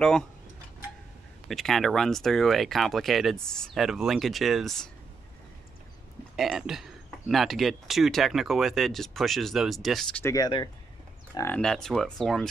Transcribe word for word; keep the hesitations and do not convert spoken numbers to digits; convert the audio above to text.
Which kind of runs through a complicated set of linkages, and not to get too technical with it, just pushes those discs together, and that's what forms.